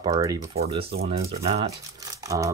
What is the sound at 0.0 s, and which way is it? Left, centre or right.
Speech, centre.